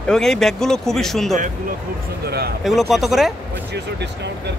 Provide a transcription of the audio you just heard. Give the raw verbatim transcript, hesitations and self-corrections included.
এবং এই ব্যাগগুলো খুবই সুন্দর। ব্যাগগুলো খুব সুন্দর। এগুলো কত করে? পঁচিশশো ডিসকাউন্ট।